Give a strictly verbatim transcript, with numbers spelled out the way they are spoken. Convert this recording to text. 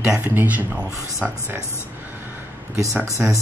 Definition of success, because success.